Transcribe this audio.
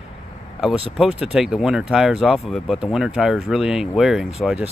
I was supposed to take the winter tires off of it, but the winter tires really ain't wearing, so I just